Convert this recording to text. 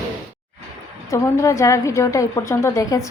তো বন্ধুরা, যারা ভিডিওটা এই পর্যন্ত দেখেছো।